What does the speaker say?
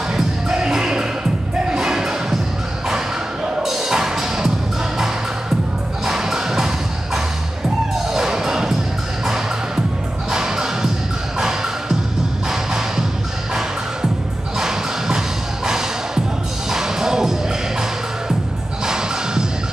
Heavy hitter. Heavy hitter. Oh, man.